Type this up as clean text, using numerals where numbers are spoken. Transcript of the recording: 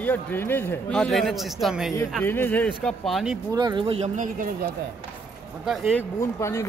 ये ड्रेनेज है। हाँ, ड्रेनेज सिस्टम है। ये ड्रेनेज है, इसका पानी पूरा रिवर यमुना की तरफ जाता है, मतलब एक बूंद पानी।